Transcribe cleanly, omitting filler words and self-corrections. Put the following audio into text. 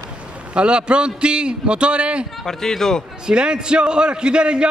Allora, pronti? Motore? Partito. Silenzio, ora chiudere gli